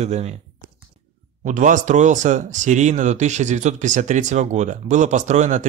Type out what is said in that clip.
У-2 строился серийно до 1953 года. Было построено